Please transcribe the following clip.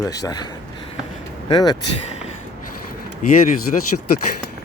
Arkadaşlar. Evet. Yeryüzüne çıktık.